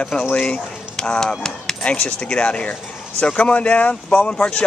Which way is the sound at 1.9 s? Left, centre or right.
Left.